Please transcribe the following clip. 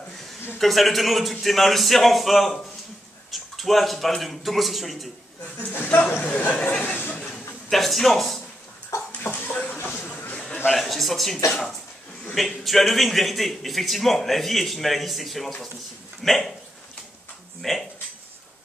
Comme ça, le tenant de toutes tes mains, le serrant fort. Toi qui parlais d'homosexualité. D'abstinence. Voilà, j'ai senti une crainte. Mais tu as levé une vérité. Effectivement, la vie est une maladie sexuellement transmissible. Mais,